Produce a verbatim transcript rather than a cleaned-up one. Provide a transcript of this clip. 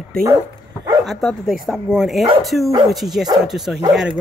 Think I thought that they stopped growing at two, which he just turned two, so he had to grow.